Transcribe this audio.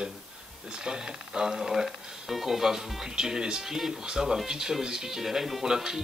N'est-ce pas? Ah, ouais. Donc on va vous culturer l'esprit et pour ça on va vite fait vous expliquer les règles. Donc on a pris